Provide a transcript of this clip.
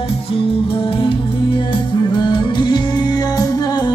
Atu vau. Ia.